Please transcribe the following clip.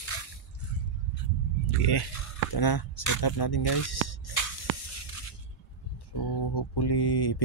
Okay, ito na, set up natin guys. So hopefully.